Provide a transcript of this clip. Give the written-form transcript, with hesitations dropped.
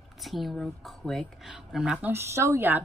Routine real quick, but I'm not gonna show y'all.